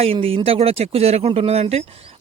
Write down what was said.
అయింది, ఇంత కూడా చెక్కు జరగకుంటున్నదంటే.